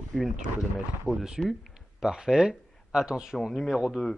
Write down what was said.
1, tu peux le mettre au-dessus. Parfait. Attention, numéro 2.